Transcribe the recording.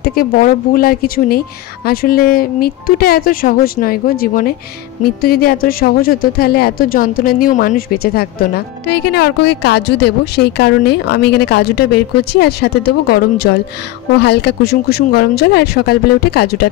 থেকে বড় ভুল আর কিছু নেই। আসলে মৃত্যুটা এত সহজ নয় গো জীবনে। মৃত্যু যদি এত সহজ হতো তাহলে এত যন্ত্রণা দিয়েও মানুষ বেঁচে থাকতো না। তো এখানে অর্ককে কাজু দেবো, সেই কারণে আমি এখানে কাজুটা বের করছি, আর সাথে দেবো গরম জল, ও হালকা কুসুম কুসুম গরম জল, আর সকালবেলা উঠে কাজুটা।